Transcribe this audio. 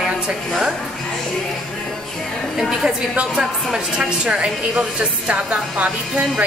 Romantic look. And because we built up so much texture, I'm able to just stab that bobby pin right.